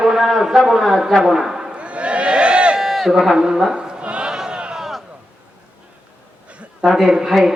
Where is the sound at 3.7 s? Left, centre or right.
Right.